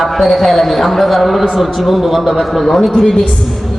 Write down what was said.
আপনারে খেয়ালানি, আমরা যারা লোকে চলছি বন্ধু বান্ধব এক লগে অনেকেরই দেখছি।